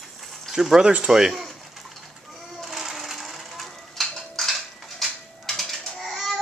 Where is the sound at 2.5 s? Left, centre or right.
Centre.